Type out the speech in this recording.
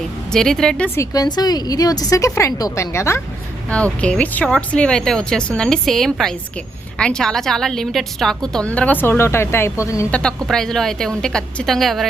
Zari thread sequence. ఇది వచ్చేసరికి front open కదా. Okay, with short slew అయితే వచ్చేస్తుందండి సేమ్ ప్రైస్కి. అండ్ చాలా చాలా లిమిటెడ్ స్టాక్, తొందరగా సోల్డ్ అవుట్ అయితే అయిపోతుంది. ఇంత తక్కువ ప్రైస్లో అయితే ఉంటే ఖచ్చితంగా ఎవరైనా.